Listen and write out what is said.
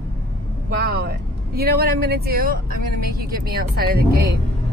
Wow. You know what I'm gonna do? I'm gonna make you get me outside of the gate.